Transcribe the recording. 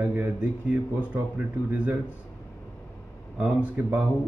गया। देखिए post operative results, arms के बाहु।